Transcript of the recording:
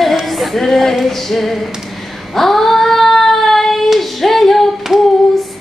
Sreće, aj željo.